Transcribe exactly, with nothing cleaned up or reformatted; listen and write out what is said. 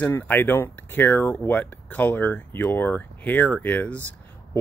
I don't care what color your hair is.